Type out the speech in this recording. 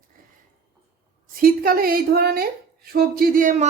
শীতকালে এই ধরনের সবজি দিয়ে।